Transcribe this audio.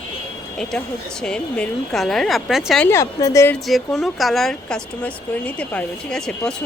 এটা হচ্ছে maroon colour. আপনারা চাইলে আপনাদের যে কোনো কালার কাস্টমাইজ করে নিতে পারবেন, ঠিক আছে? পছন্দ।